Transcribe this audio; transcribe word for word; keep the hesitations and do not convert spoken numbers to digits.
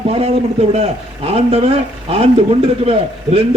பாராளுமன்றத்தை விட ஆண்டவன் ஆண்டு கொண்டிருக்கவன் ரெண்டு.